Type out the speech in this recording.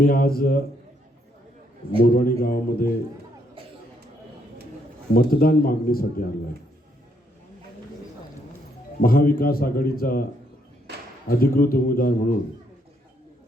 मी आज मोरवाडी गावामध्ये मतदान मागणीसाठी आलो आहे. महाविकास आघाडीचा अधिकृत उमेदवार म्हणून.